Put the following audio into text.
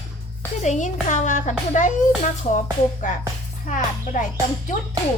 ที่ได้ยินข่าวว่าคันผู้ใดมาขอปุ๊บกะพลาดบ่ได้ต้องจุดธูป